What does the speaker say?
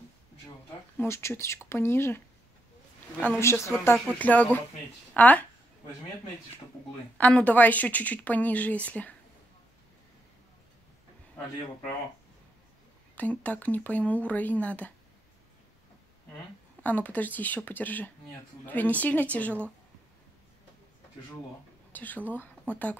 Чего, так? Может, чуточку пониже? А ну, сейчас вот так вот лягу. А? Возьми, отмети, чтоб углы. А ну, давай еще чуть-чуть пониже, если. А лево, право? Так не пойму, уровень надо. М? А ну, подожди, еще подержи. Нет, туда. Тебе не сильно тяжело? Тяжело. Тяжело? Вот так.